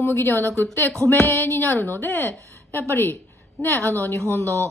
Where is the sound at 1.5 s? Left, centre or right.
Left.